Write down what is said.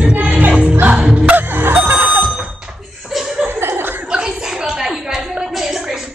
Dramatic, I just love it. Okay, sorry about that, you guys are like my inspiration.